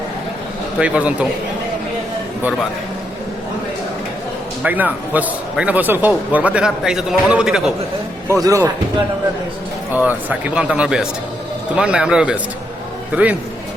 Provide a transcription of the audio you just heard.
তো এই পর্যন্ত বরবাদ। বাইক না বস, বাইক না বসল, কও, বরবাদ দেখাত আইছো, তোমার অনুভূতিটা কও, কও, জোরে কও। ও, সাকিব খান তানোর বেস্ট, তোমার নাই, আমরারও বেস্ট। রুইন।